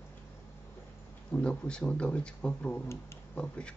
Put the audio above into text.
Ну, допустим, вот давайте попробуем папочку.